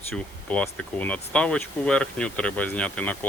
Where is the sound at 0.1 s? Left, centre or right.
Centre.